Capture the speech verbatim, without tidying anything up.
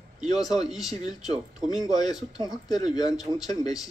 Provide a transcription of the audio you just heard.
이어서 이십일 쪽 도민과의 소통 확대를 위한 정책 메시지.